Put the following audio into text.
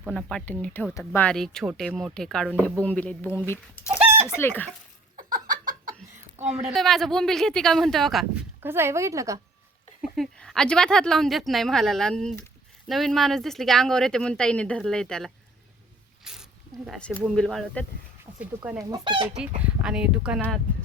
पुन्हा पाटींनी ठेवतात, बारीक छोटे मोठे काढून. हे बोंबील आहेत, बोंबील दिसले का? कोंबड्या माझं बोंबील घेते का म्हणतोय का? कसं आहे बघितलं का? अजिबात हात लावून देत नाही मालाला. अन नवीन माणूस दिसले की अंगावर येते म्हणून ताईने धरलंय त्याला. असे बोंबील वाळवतात. असे दुकान आहे मस्तपैकी आणि दुकानात.